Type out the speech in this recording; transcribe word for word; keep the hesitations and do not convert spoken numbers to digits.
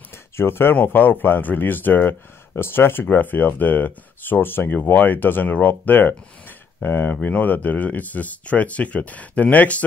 Geothermal power plant released their stratigraphy of the Svartsengi, why it doesn't erupt there. Uh, we know that there is, it's a trade secret. The next